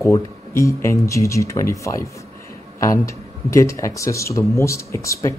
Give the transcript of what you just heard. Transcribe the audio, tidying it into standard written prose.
Code ENGG25 and get access to the most